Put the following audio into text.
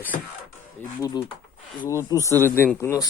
І буду золоту серединку.